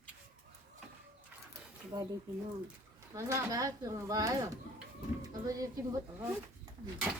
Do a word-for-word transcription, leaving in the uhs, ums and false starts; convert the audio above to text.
สบายดีพี่น้อง มาซะไปเครื่องบาย เอาไปกินหมด